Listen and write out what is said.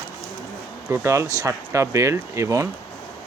Total 60টা belt এবং।